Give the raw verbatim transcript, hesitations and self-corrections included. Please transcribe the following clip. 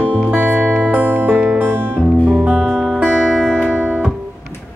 (no speech)